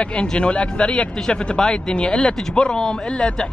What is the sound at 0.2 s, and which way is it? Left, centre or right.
Speech, left.